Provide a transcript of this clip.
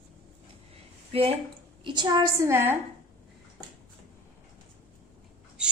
Ve içerisine